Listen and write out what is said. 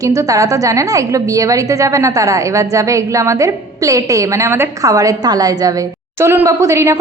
কিন্তু তারা তো জানে না এগুলো বিয়ে বাড়িতে যাবে না, তারা এবার যাবে এগুলো আমাদের প্লেটে, মানে আমাদের খাবারের থালায় যাবে। চলুন বাপু, দেরি না।